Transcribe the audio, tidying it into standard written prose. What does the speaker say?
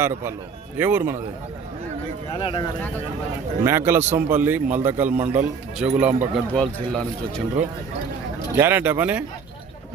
6 పళ్ళు. ఏ ఊరు మనది? మేకల సోంపల్లి, మల్దకల్ మండల్, జోగులాంబ గద్వాల్ జిల్లా నుంచి వచ్చిండ్రు. గ్యారంటీ పని?